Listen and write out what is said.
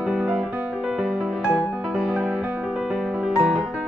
(no speech)